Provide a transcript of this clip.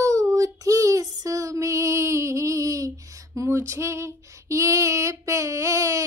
थी इसमें, मुझे ये।